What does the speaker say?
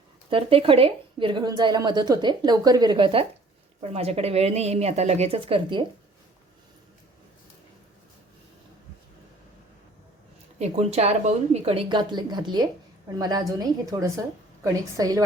तर ते खडे विरघळून जायला मदत होते, लवकर विरघळतात. पण माझ्याकडे वेळ नाही आहे, मी आता लगेचच करते. एकूण 4 बाऊल मी कणिक घातली आहे, पण मला अजूनही हे थोडंसं कणिक सैल.